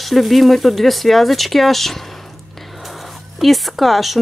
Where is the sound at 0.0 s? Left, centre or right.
Centre.